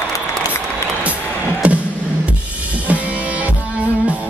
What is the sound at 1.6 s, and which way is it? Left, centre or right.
Music, right.